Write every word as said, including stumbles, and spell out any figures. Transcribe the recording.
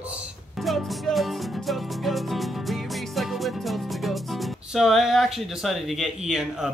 Totes my goats, totes my goats. We recycle with totes my goats. So I actually decided to get Ian a